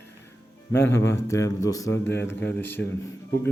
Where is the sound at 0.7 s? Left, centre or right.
Centre.